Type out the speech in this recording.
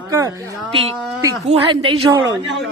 Tim kuv hais ntev zog lawm.